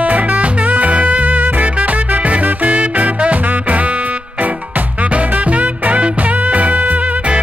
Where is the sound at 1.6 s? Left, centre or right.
Right.